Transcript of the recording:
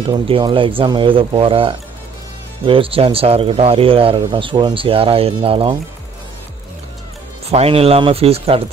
21 exam எழுத போகிற great சான்ஸாக இருக்கட்டும், அரியராக இருக்கட்டும், ஸ்டூடெண்ட்ஸ் யாராக இருந்தாலும் ஃபைன் இல்லாமல் ஃபீஸ் கட்டுறதுக்கு.